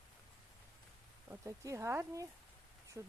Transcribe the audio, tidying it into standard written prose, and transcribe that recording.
Отакі гарні.